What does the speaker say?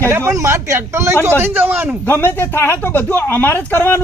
અરે પણ મારે ટ્રેક્ટર લઈ ચોથીને જવાનું. ગમે તે થાય તો બધું અમારે જ કરવાનું.